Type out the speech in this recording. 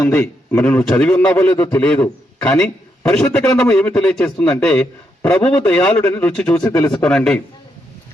ఉంది. మరి నువ్వు చదివి ఉన్నావో లేదో తెలియదు, కానీ పరిశుద్ధ గ్రంథము ఏమి తెలియచేస్తుందంటే ప్రభువు దయాళుడని రుచి చూసి తెలుసుకోనండి.